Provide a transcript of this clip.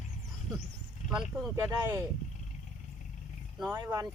มันเพิ่งจะได้ น้อยวัน